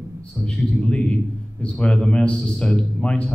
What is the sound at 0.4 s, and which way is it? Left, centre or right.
Speech, centre.